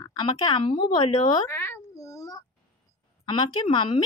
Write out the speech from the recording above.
আমাকে আম্মু বলো। আমাকে মাম্মি।